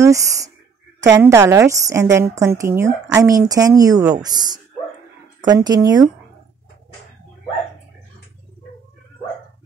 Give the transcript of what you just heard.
Choose $10 and then continue. I mean 10 euros. Continue.